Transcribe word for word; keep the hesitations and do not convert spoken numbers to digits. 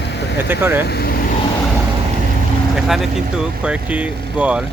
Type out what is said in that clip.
তো এতে করে এখানে কিন্তু কয়েকটি ঘর।